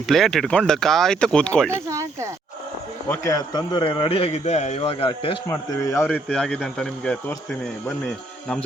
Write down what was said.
Plate ಹಿಡ್ಕೊಂಡು ಕಾಯ್ತು ಕೂತ್ಕೊಳ್ಳಿ. Okay, tandoori ready ಆಗಿದೆ. ಇವಾಗ ಟೇಸ್ಟ್ ಮಾಡ್ತೀವಿ, ಯಾವ ರೀತಿ ಆಗಿದೆ ಅಂತ ನಿಮಗೆ ತೋರಿಸ್ತೀನಿ, ಬನ್ನಿ ನಮ್ಮ.